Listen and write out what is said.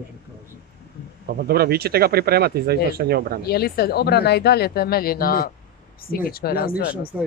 Pa dobro, vi ćete ga pripremati za iznošenje obrane. Je li se obrana i dalje temelji na psihičkoj rastrojenosti?